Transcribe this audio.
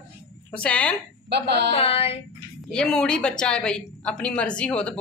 Hussain bye bye. ये Moody बच्चा है भाई, अपनी मर्जी हो तो।